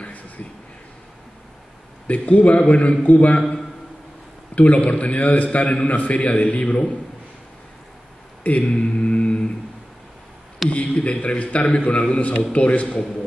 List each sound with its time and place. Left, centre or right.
0.0 s a sound: left
2.0 s a man's voice: left
4.6 s a man's voice: left
8.5 s mantra: left
10.7 s a man's voice: left